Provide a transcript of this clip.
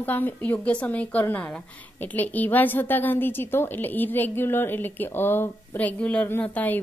કામ યોગ્ય સમયે કરનારા, એટલે એવા જ હતા ગાંધીજી તો. એટલે ઇરેગ્યુલર એટલે કે અરેગ્યુલર નહોતા.